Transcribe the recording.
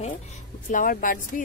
है, flower buds भी।